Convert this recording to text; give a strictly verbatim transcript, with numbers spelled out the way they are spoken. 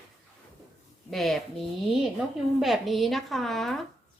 แบบนี้นกยูงแบบนี้นะคะ